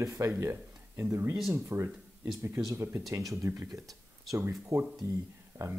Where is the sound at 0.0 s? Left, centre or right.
Right.